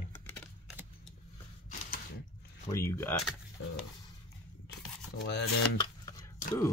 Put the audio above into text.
What do you got? Aladdin. Ooh.